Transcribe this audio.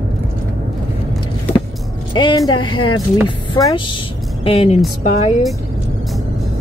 And I have Refresh and Inspired.